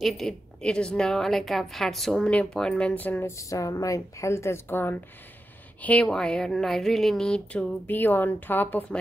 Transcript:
It is now like I've had so many appointments, and it's my health has gone haywire, and I really need to be on top of my